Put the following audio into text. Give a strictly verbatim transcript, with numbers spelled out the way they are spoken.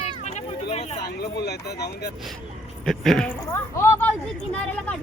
तुला चांगलं बोलायचं जाऊन द्या. ओ भाऊजी, किनाऱ्याला.